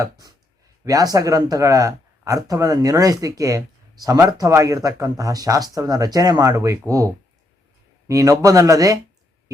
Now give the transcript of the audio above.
ವ್ಯಾಸಗ್ರಂಥಗಳ ಅರ್ಥವನ್ನು ನಿರ್ಣಯಿಸಲಿಕ್ಕೆ ಸಮರ್ಥವಾಗಿರ್ತಕ್ಕಂತಹ ಶಾಸ್ತ್ರವನ್ನು ರಚನೆ ಮಾಡಬೇಕು. ನೀನೊಬ್ಬನಲ್ಲದೆ.